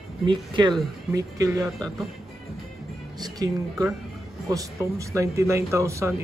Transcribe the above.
Mikel yata to. Skincare Customs 99,000.